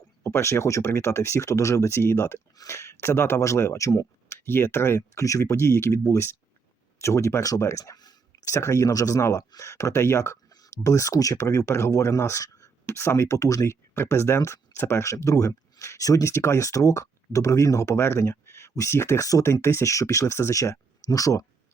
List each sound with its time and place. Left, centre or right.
0.2 s speech: left
4.4 s speech: left
7.9 s a sound: left
8.4 s speech: left
9.4 s speech: left
9.6 s speech: left